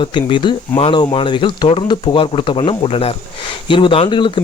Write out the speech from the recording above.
மீது மாணவ மாணவிகள் தொடர்ந்து புகார் கொடுத்த வண்ணம் உள்ளனர். 20 ஆண்டுகளுக்கு.